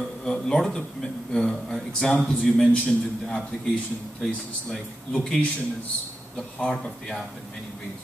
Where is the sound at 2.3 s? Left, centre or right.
Left.